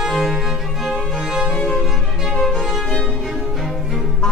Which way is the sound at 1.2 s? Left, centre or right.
Centre.